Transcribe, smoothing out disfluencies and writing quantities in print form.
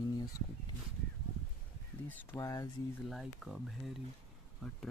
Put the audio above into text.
Scooty. This toys is like a very.